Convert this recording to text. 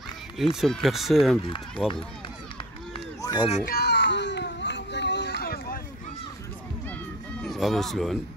Une seule percée, un but. Bravo. Bravo. Bravo Sloan.